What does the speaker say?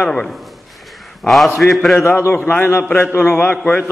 Аз ви предадох най-напред онова, което